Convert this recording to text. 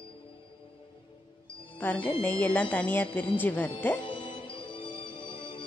பாருங்கள், நெய்யெல்லாம் தனியாக பிரிஞ்சு வருது.